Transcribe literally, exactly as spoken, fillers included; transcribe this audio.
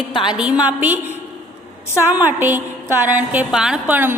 તાલીમ આપી. શા માટે? કારણ કે બાળપણ.